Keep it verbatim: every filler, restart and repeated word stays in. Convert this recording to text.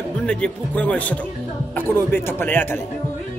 Dunna je pour courant soto akoɗo ɓe tappale yatale.